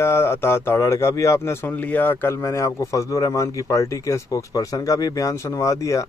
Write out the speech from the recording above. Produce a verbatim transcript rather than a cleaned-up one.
अता तारड़ का भी आपने सुन लिया, कल मैंने आपको फजलुर रहमान की पार्टी के स्पोक्स पर्सन का भी बयान सुनवा दिया।